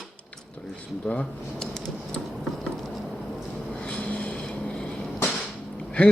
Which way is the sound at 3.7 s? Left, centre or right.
Left.